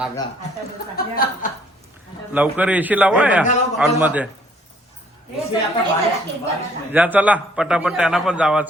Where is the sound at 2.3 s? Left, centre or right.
Centre.